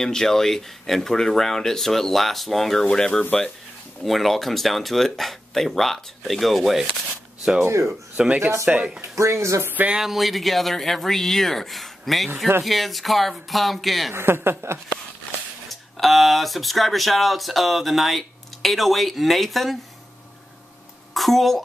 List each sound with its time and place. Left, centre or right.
0.0 s speech: centre
4.0 s speech: centre
8.2 s speech: centre
9.1 s speech: right
9.9 s speech: centre
14.1 s speech: right
15.7 s speech: centre
21.1 s a woman's voice: centre